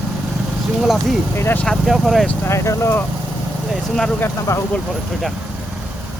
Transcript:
শ্রীমঙ্গল আছি। এটা সাতগাঁও ফরেস্ট, আর এটা হলো চুনারুঘাট না বাহুবল ফরেস্ট ওইটা।